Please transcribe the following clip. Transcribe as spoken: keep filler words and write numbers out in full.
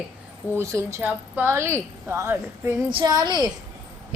ఊసులు చెప్పాలి, ఆడిపించాలి.